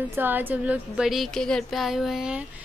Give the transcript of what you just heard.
तो आज हम लोग बड़ी के घर पे आए हुए हैं।